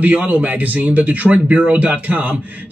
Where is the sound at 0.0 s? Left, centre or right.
Right.